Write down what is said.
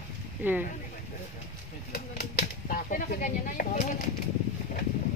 Nakaganyan na yung.